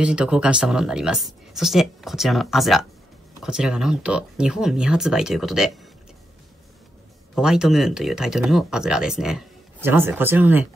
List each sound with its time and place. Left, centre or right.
0.0 s speech: centre
7.3 s speech: centre